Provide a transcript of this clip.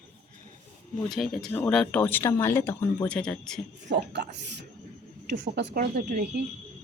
বোঝাই যাচ্ছে না, ওরা টর্চটা মারলে তখন বোঝা যাচ্ছে। ফোকাস, একটু ফোকাস করো তো, একটু দেখি।